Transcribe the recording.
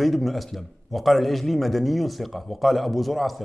زيد بن أسلم. وقال العجلي مدني ثقة، وقال أبو زرعة ثقة.